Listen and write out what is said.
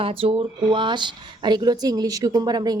গাজর, কোয়াশ, আর এগুলো হচ্ছে ইংলিশ কিউকুম্বার, আমরা।